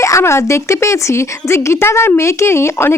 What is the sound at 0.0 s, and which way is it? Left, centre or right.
A woman's voice, left.